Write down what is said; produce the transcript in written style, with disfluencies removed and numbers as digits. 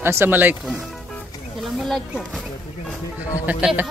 Assalamualaikum. Assalamualaikum.